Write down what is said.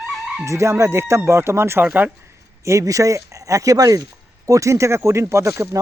যদি আমরা দেখতাম বর্তমান সরকার এই বিষয়ে একেবারে কঠিন থেকে কঠিন পদক্ষেপ নেওয়া।